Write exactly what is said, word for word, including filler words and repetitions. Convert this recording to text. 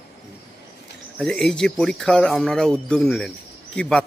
আচ্ছা, এই যে পরীক্ষার আপনারা উদ্যোগ নিলেন, কি বার্তা?